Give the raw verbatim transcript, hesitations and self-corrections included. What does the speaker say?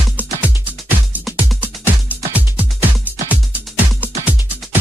(no speech)